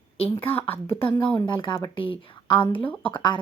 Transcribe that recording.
ఇంకా అద్భుతంగా ఉండాలి కాబట్టి అందులో ఒక అర